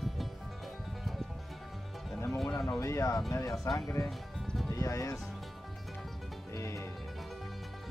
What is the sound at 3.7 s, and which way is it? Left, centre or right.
Speech, left.